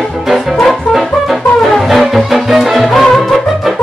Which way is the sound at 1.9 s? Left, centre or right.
Centre.